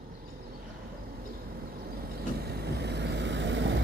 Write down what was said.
(no speech)